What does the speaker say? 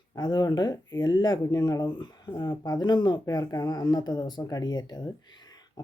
അതുകൊണ്ട് എല്ലാ കുഞ്ഞുങ്ങളും 11 പേർക്കാണ് അന്നത്തെ ദിവസം കടിയേറ്റത്.